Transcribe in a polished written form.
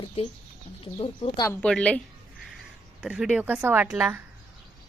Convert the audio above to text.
ते आणखी भरपूर काम पडलंय. तर व्हिडिओ कसा वाटला?